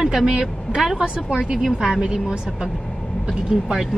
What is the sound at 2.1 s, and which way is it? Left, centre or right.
Speech, right.